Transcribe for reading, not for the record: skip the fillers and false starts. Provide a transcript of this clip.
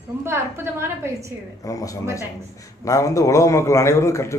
ரொம்ப அற்புதமான பயிற்சி இது. ரொம்ப சந்தோஷம். நான் வந்து உலக மக்கள் அனைவரும் கற்று.